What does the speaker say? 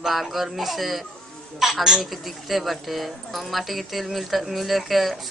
बा गर्मी से आदमी के दिक्कते बाटे। माटी के तेल मिलता मिले के।